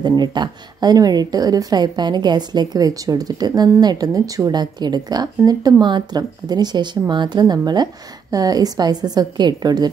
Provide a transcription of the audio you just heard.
കേട്ടോ. അതിന് വേണ്ടിയിട്ട് ഒരു ഫ്രൈ പാൻ ഗ്യാസിലേക്ക് വെച്ച് കൊടുത്തിട്ട് നന്നായിട്ടൊന്ന് ചൂടാക്കിയെടുക്കുക. എന്നിട്ട് മാത്രം, അതിന് ശേഷം മാത്രം നമ്മൾ ഈ സ്പൈസസ് ഒക്കെ ഇട്ട് കൊടുത്തിട്ട്.